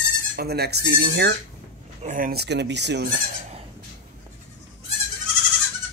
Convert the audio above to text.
On the next feeding here, and it's going to be soon.